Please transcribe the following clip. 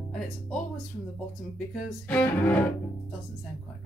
And it's always from the bottom because it doesn't sound quite